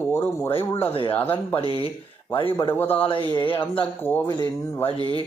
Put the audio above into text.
ஒரு முறை உள்ளது. அதன்படி வழிபடுவதாலேயே அந்த கோவிலின் வழி.